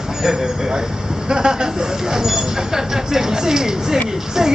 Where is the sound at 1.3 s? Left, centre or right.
Right.